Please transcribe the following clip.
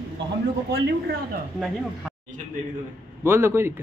और हम लोग को कॉल नहीं उठ रहा था। नहीं उठा। बोल दो, कोई दिक्कत।